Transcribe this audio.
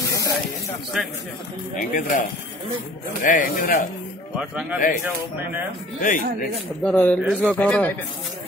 వెంకటరావు, రే వెంకటరావు, తీసుకో కవరు.